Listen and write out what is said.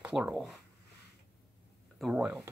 Plural. The royal.